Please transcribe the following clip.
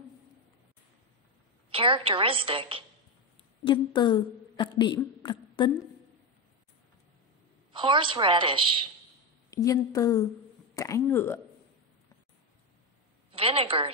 Characteristic. Danh từ, đặc điểm, đặc tính. Horseradish. Danh từ, cải ngựa. Vinegar.